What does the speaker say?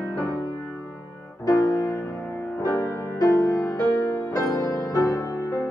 (no speech)